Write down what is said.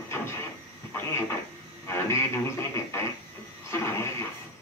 Thậm chí có những người bệnh đi đứng dễ bị té, rất là nguy hiểm.